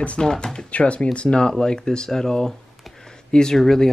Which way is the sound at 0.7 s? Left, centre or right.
Left.